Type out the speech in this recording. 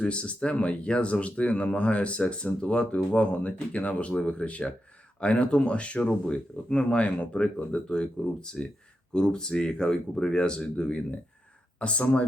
Система, я завжди намагаюся акцентувати увагу не тільки на важливих речах, а й на тому, а що робити. От ми маємо приклади тої корупції, яку прив'язують до війни. А сама